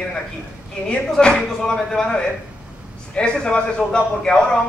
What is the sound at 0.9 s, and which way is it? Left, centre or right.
A man's voice, centre.